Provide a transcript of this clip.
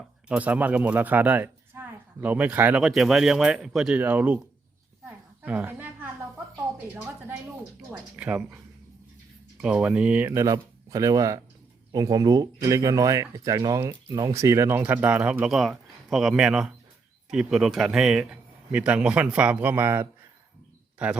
เราสามารถกำหนดราคาได้ ใช่ค่ะ เราไม่ขายเราก็เก็บไว้เลี้ยงไว้ เพื่อจะเอาลูก ใช่ค่ะถ้าเกิดเป็นแม่พันธุ์เราก็โตไปอีกเราก็จะได้ลูกด้วย ครับ ก็วันนี้ได้รับเขาเรียกว่าองค์ความรู้เล็กๆน้อยๆจากน้องน้องซีและน้องทัดดาวนะครับ แล้วก็พ่อกับแม่เนาะที่เปิดโอกาสให้มีตังค์มาวันฟาร์มเข้ามาถ่ายทอด